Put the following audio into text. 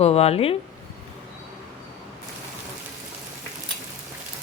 కోవాలి.